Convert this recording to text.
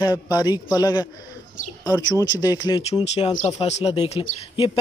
है, बारीक पलक है और चूंच देख लें, चूंच से आंख का फासला देख लें। ये।